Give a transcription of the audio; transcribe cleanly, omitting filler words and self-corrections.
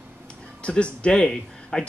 To this day, I